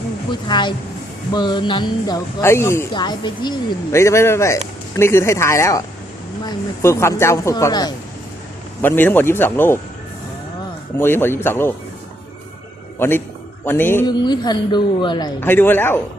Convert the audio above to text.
ผู้ชายเบอร์นั้นเดี๋ยวก็ เอ้ย ต้องย้ายไปที่อื่นอีก เฮ้ยไม่ไม่ไม่นี่คือให้ทายแล้ว ไม่ ฝึกความจำฝึกความจำมันมีทั้งหมด22ลูก อ๋อ มีทั้งหมด22ลูก วันนี้ ยังไม่ทันดูอะไร ให้ดูไปแล้ว